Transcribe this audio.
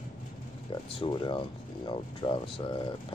Got two of them, you know, driver side,